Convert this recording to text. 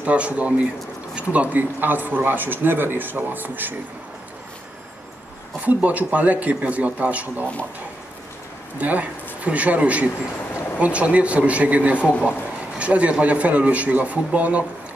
Társadalmi és tudati átformálás és nevelésre van szükség. A futball csupán leképezi a társadalmat, de föl is erősíti, pontosan népszerűségénél fogva, és ezért nagy a felelősség a futballnak.